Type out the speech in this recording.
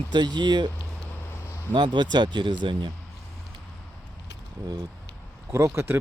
Таї на 20-й резині. Коробка 3.